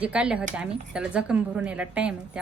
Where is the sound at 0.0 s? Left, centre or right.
Centre.